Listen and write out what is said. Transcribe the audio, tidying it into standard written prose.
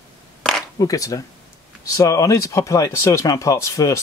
We'll get to that. So I need to populate the surface mount parts first.